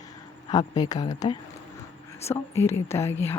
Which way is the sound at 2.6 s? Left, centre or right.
Centre.